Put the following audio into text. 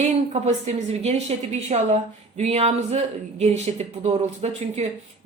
Beyin kapasitemizi bir genişletip inşallah dünyamızı genişletip bu doğrultuda, çünkü.